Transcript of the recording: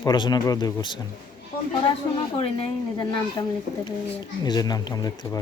পড়াশোনা কত দূর করছেন? পড়াশোনা করি নাই, নিজের নাম টাম লিখতে পারি। নিজের নাম টাম লিখতে পারেন।